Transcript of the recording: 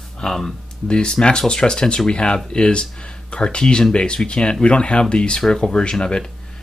This Maxwell stress tensor we have is Cartesian based. We don't have the spherical version of it.